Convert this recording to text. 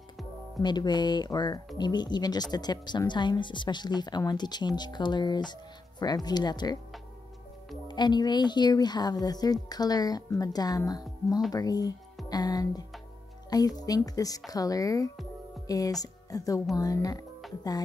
midway or maybe even just the tip sometimes, especially if I want to change colors for every letter. Anyway, here we have the third color, Madame Mulberry, and I think this color is the one that